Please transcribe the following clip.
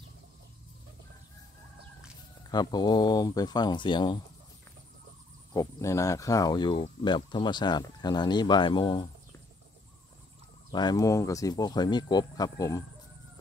ครับผม ไปฟังเสียงกบในนาข้าวอยู่แบบธรรมชาติ ขณะนี้บ่ายโมง บ่ายโมงก็สิบ่ค่อยมีกบครับผม